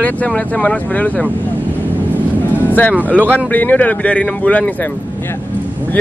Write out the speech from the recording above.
Lihat Sam, mana sepeda lu Sam? Sam, lu kan beli ini udah lebih dari 6 bulan nih Sam. Iya.